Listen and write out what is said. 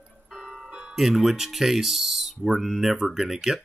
In which case, we're never going to get